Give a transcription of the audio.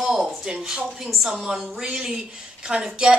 Involved in helping someone really kind of get